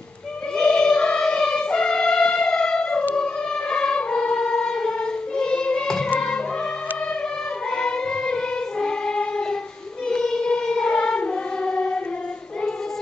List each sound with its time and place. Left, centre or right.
0.6 s music: centre
7.7 s music: centre